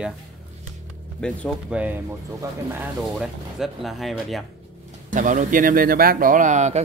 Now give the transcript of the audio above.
Bên shop về một số các cái mã đồ đây rất là hay và đẹp. Sản phẩm đầu tiên em lên cho bác đó là các.